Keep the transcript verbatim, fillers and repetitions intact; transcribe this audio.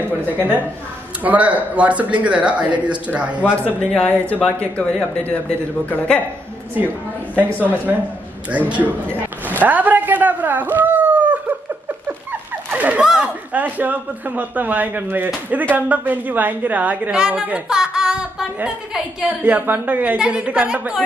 ചെക്കന്റെ നമ്മുടെ WhatsApp link തരാം, അതിലേക്ക് ജസ്റ്റ് ഒരു hi. WhatsApp link അയച്ച് ബാക്കിയൊക്കെ വരെ അപ്ഡേറ്റ് ചെയ്ത് അപ്ഡേറ്റ് ചെയ്ത് ബുക്കുകളൊക്കെ. See you, thank you so much man. Thank you. ആ ഷോപ്പ് മൊത്തം വാങ്ങിക്കൊണ്ടിരുന്നത് ഇത് കണ്ടപ്പോ എനിക്ക് ഭയങ്കര ആഗ്രഹം. ഓക്കെ, പണ്ടൊക്കെ കഴിക്കാറുണ്ട്. പണ്ടൊക്കെ കഴിക്കുന്നത് ഇത് കണ്ടപ്പോ.